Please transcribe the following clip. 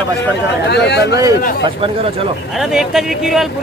55 करो यार, भाई 55 करो, चलो। अरे तो एक विकी।